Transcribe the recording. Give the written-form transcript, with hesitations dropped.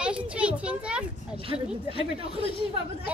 2022. Hij werd agressief.